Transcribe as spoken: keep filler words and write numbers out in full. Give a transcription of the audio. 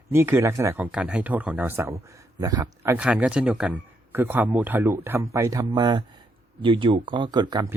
นี่คือลักษณะของการให้โทษของดาวเสาร์นะครับ อังคารก็เช่นเดียวกัน คือความมุทะลุทำไปทำมา อยู่ๆก็เกิดการผิด